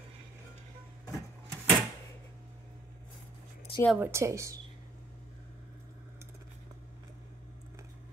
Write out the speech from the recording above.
See how it tastes.